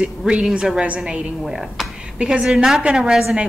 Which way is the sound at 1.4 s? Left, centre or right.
Centre.